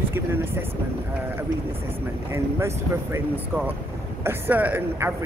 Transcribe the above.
Was given an assessment, a reading assessment, and most of her friends got a certain average.